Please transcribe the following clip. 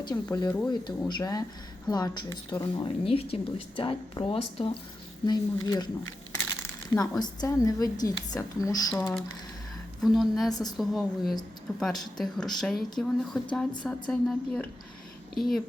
Потім поліруєте уже гладшою стороною. Нігті блистять просто неймовірно. На ось це не ведіться, тому що воно не заслуговує, по-перше, тих грошей, які вони хочуть за цей набір. І